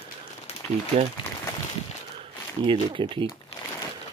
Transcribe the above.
ठीक है, ये देखें, ठीक।